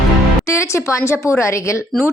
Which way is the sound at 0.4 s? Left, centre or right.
Left.